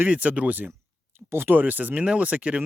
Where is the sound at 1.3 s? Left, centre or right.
Right.